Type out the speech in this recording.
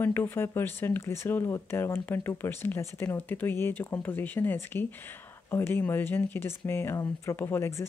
0.25% glycerol होता है और 1.2% लेसिथिन होती है। तो ये जो कॉम्पोजिशन है इसकी ऑयली इमल्जन की जिसमें प्रोपोफोल एग्जिस्ट।